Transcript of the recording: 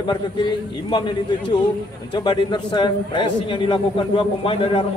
Lebar ke kiri, Imam yang dituju mencoba diintersep, pressing yang dilakukan dua pemain dari arah.